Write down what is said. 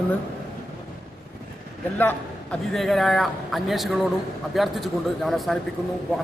എല്ലാ അതിഥേയരായ അന്വേഷികളോടും അഭ്യർത്ഥിച്ചുകൊണ്ട് ഞാൻ അവസാനിപ്പിക്കുന്നു.